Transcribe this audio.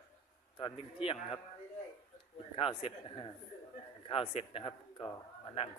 ตอนเที่ยงๆครับ กินข้าวเสร็จ กินข้าวเสร็จนะครับ ก็มานั่ง